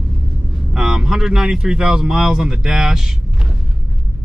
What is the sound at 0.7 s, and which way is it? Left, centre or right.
Speech, centre.